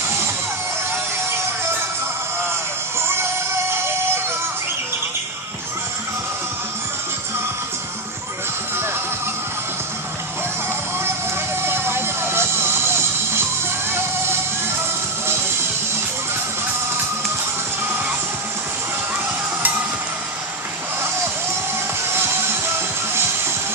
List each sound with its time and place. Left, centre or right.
3.7 s music: right
11.6 s music: right
22.1 s music: right